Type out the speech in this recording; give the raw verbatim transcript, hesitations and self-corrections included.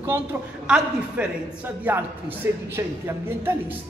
Contro, a differenza di altri sedicenti ambientalisti.